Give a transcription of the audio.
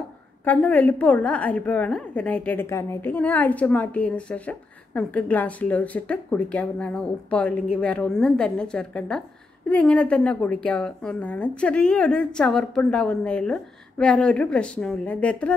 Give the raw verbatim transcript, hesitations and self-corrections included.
കണ്ണ് വലുപ്പമുള്ള അരിപ്പ വേണം ഇതിനായിട്ട് എടുക്കാനായിട്ട്. ഇങ്ങനെ അരിച്ച് മാറ്റിയതിന് ശേഷം നമുക്ക് ഗ്ലാസ്സിൽ ഒഴിച്ചിട്ട് കുടിക്കാവുന്നതാണ്. ഉപ്പോ അല്ലെങ്കിൽ വേറെ ഒന്നും തന്നെ ചേർക്കണ്ട, ഇതിങ്ങനെ തന്നെ കുടിക്കാവുന്നതാണ്. ചെറിയൊരു ചവർപ്പുണ്ടാവുന്നതിൽ വേറെ ഒരു പ്രശ്നവുമില്ല. ഇത് എത്ര